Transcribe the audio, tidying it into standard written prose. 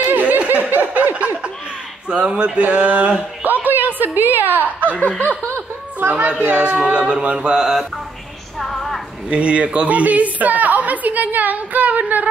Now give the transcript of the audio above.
Selamat ya. Kok aku yang sedih ya? Selamat ya, semoga bermanfaat. Iya, kok bisa? Kok bisa? Oh, masih nggak nyangka beneran.